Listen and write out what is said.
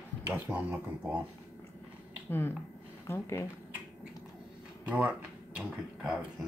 That's what I'm looking for. Okay. You know what? I'm gonna keep the carrots in.